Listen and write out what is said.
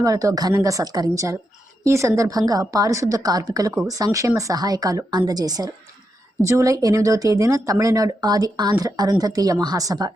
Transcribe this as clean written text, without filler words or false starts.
ఘనంగా సత్కరించారు. ఈ సందర్భంగా పారిశుద్ధ కార్మికులకు సంక్షేమ సహాయకాలు అందజేశారు. జూలై 8వ తేదీన తమిళనాడు ఆది ఆంధ్ర అరుంధతీయ మహాసభ.